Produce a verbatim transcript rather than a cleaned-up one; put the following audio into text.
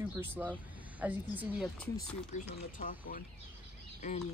Super slow. As you can see, we have two supers on the top one, and.